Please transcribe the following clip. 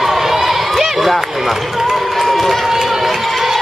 Qué lástima.